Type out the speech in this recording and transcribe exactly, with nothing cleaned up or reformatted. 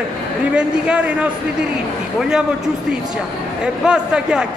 Rivendicare i nostri diritti, vogliamo giustizia e basta chiacchiere.